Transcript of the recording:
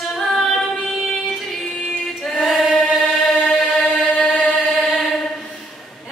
Mitrite.